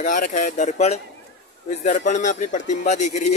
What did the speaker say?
लगा रखा है दर्पण, तो इस दर्पण में अपनी प्रतिबिंबा दिख रही है।